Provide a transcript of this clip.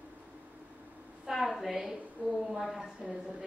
Sadly, all my caterpillars have